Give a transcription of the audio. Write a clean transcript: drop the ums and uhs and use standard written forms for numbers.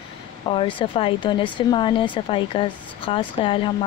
और सफाई तो निस्फ़ ईमान है, सफाई का ख़ास ख्याल हम।